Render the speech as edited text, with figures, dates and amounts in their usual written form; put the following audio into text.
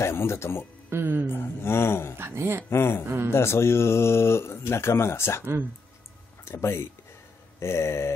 いもんだと思う。うん。うん。だね。うん。だからそういう仲間がさ、やっぱり、